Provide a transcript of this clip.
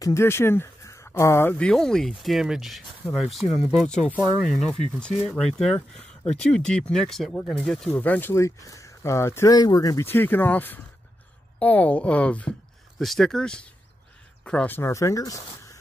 condition. The only damage that I've seen on the boat so far, I don't even know if you can see it right there, are two deep nicks that we're going to get to eventually. Today we're going to be taking off all of the stickers, crossing our fingers.